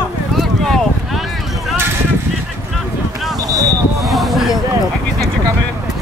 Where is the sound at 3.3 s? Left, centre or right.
Right.